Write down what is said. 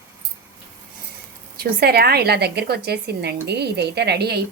చూసారా, ఇలా దగ్గరికి వచ్చేసిందండి. ఇదైతే రెడీ.